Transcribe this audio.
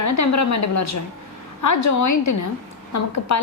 ടെമ്പറോമാൻഡിബുലർ joint. ആ ജോയിൻറ്റിന് നമുക്ക് പല